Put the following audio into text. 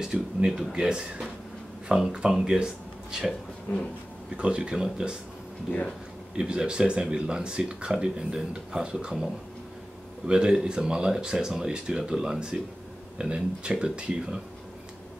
Still need to gas, fungus check, because you cannot just do. If it's abscess, then we lance it, cut it, and then the pus will come out. Whether it's a malar abscess or not, you still have to lance it, and then check the teeth. Huh?